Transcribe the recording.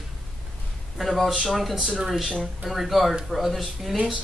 And about showing consideration and regard for others' feelings.